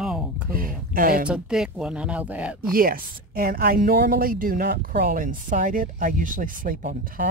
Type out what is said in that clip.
Oh, cool. It's a thick one, I know that. Yes, and I normally do not crawl inside it. I usually sleep on top.